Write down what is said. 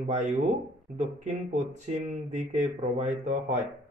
বায়ু দক্ষিণ পশ্চিম দিকে প্রবাহিত হয়।